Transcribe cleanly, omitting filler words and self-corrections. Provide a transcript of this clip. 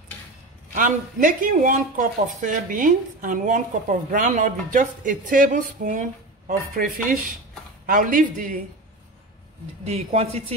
I'm making 1 cup of soybeans and 1 cup of groundnut with just a tablespoon of crayfish. I'll leave the quantity.